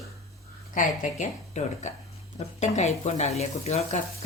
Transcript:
കയ്പ്പയ്ക്ക ഇട്ട് കൊടുക്കാം. ഒട്ടും കയ്പുണ്ടാവില്ല, കുട്ടികൾക്കൊക്കെ.